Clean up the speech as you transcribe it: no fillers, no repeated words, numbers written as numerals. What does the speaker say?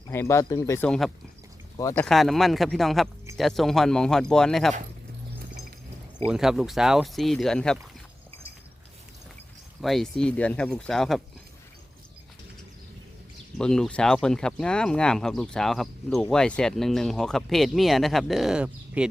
ให้บ่าวตึงไปส่งครับ ขอตะคาน้ำมันครับพี่น้องครับ จะส่งฮอดหมองฮอดบอนนะครับ โอนครับลูกสาว4 เดือนครับ ไว้4 เดือนครับลูกสาวครับ เบิ่งลูกสาวเพิ่นครับงามงามครับลูกสาวครับลูก YZ116ครับเพศเมียนะครับ เด้อเพศ